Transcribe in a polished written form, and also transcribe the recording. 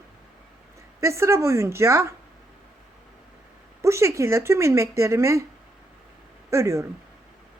Ve sıra boyunca bu şekilde tüm ilmeklerimi örüyorum.